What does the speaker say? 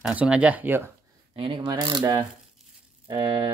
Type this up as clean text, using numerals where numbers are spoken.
Langsung aja, yuk. Yang ini kemarin udah.